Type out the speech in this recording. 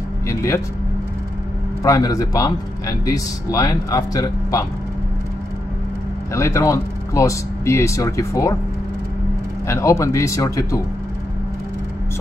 Inlet, primer the pump, and this line after pump. And later on close BA34 and open BA32. So